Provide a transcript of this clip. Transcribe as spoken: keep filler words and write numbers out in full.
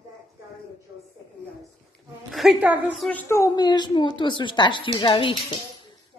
Coitado, assustou mesmo. Tu assustaste-o, já viste?